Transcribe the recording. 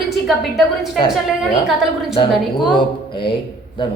గురించి, బిడ్డ గురించి టెన్షన్ లేదు కానీ ఈ కథల గురించి ఉందా నీకు? దాని.